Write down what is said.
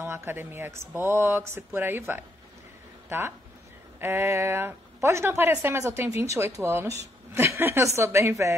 Academia Xbox e por aí vai, tá? Pode não parecer, mas eu tenho 28 anos. Eu sou bem velha.